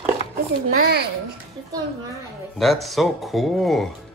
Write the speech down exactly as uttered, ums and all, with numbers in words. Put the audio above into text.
This is mine. This one's mine. That's so cool.